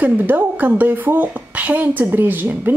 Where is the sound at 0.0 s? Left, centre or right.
Right.